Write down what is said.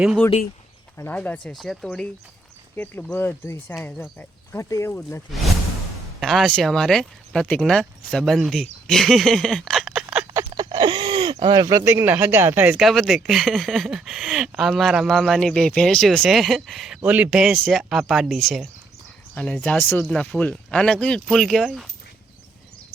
લીંબુડી અને આગળ છે શેતોડી. કેટલું બધું છે જો, કાંઈ ઘટે એવું જ નથી. આ છે અમારે પ્રતિકના સંબંધી, અમારે પ્રતિકના હગા થાય છે કા પ્રતિક? આ મારા મામાની બે ભેંસું છે. ઓલી ભેંસ છે, આ પાડી છે. અને જાસૂદના ફૂલ, આને કયું ફૂલ કહેવાય?